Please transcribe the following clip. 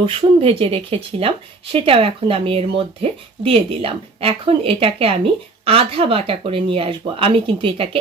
রসুন ভেজে রেখেছিলাম সেটাও এখন আমি এর মধ্যে দিয়ে দিলাম। এখন এটাকে আমি আধা বাটা করে নিয়ে আসব। আমি কিন্তু এটাকে